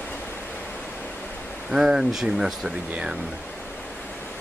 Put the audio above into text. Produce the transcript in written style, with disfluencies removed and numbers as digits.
And she missed it again.